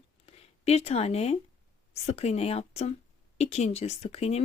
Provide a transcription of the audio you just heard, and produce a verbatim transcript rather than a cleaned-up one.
Bir tane sık iğne yaptım. İkinci sık iğnemi.